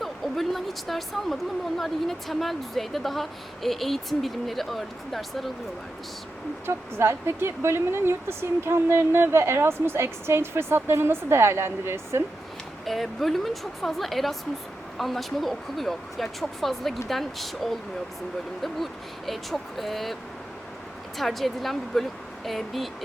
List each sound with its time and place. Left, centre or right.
0.0 s speech: centre
6.7 s speech: right
12.8 s speech: centre
21.2 s speech: centre